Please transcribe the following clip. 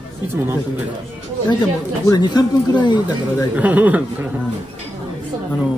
いつも何分ぐらいですか？大体もうこれ2、3分くらいだから大体。そうなんですか。うん。